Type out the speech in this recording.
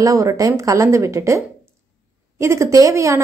நல்லா ஒரு டைம் கலந்து விட்டுட்டு இதுக்கு தேவையான